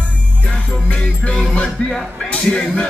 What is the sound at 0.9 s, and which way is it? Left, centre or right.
Music, left.